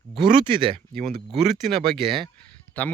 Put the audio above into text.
ಗುರುತಿದೆ. ಈ ಒಂದು ಗುರುತಿನ ಬಗ್ಗೆ.